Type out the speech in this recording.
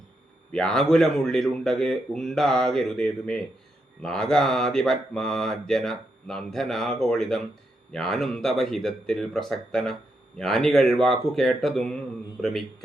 വ്യാകുലമുള്ളിലുണ്ടാകരുതേതുമേ. നാഗാധിപത്മാജന നന്ദനാകോളിതം ഞാനും തവ ഹിതത്തിൽ പ്രസക്തന. ജ്ഞാനികൾ വാക്കു കേട്ടതും.